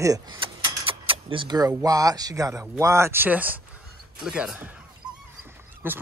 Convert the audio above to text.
Here. This girl wide. She got a wide chest. Look at her. Miss.